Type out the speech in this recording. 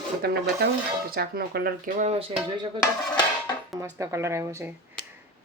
હું તમને બતાવું કે શાકનો કલર કેવો આવ્યો છે, જોઈ શકો છો, મસ્ત કલર આવ્યો છે.